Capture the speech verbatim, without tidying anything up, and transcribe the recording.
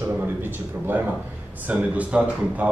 Ali biće problema sa nedostatkom.